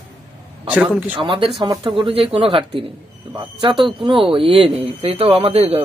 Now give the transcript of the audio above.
সেরকম কিছু? আমাদের সমর্থক অনুযায়ী কোনো ঘাটতি নেই, বাচ্চা তো কোনো ইয়ে নেই, সেই তো আমাদের।